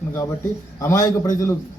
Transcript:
కాబట్టి అమాయక ప్రజలు.